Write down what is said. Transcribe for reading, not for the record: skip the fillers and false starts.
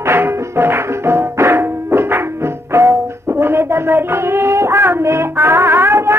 ઉમેદ ભરી અમે આવ્યા.